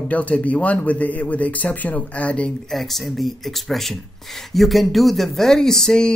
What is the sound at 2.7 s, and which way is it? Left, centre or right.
Speech, centre.